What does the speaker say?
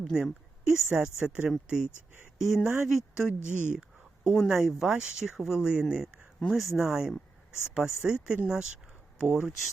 І серце тремтить. І навіть тоді, у найважчі хвилини, ми знаємо, Спаситель наш поруч.